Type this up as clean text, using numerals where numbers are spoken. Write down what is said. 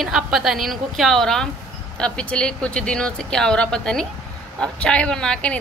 अब पता नहीं इनको क्या हो रहा, अब पिछले कुछ दिनों से क्या हो रहा पता नहीं, अब चाय बना के नहीं।